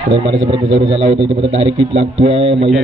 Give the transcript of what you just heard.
मारण्याचा प्रयत्न जरूर झाला होता. इथे मात्र डायरेक्ट हिट लागतोय. मैदान.